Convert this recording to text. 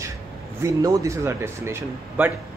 We know this is our destination, but